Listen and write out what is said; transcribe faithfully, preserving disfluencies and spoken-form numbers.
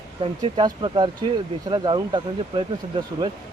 त्यांचे त्याच प्रकारचे देशाला जाळून टाकण्याचे प्रयत्न सध्या सुरू आहेत.